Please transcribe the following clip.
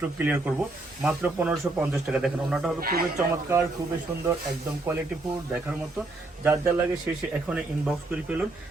Clear করব। মাত্র 1550 টাকা। দেখেন ওনাটা হবে খুবই চমৎকার, খুবই সুন্দর, একদম কোয়ালিটি ফুল দেখার মতো। যার যার লাগে সে সে এখন ইনবক্স করে ফেলুন।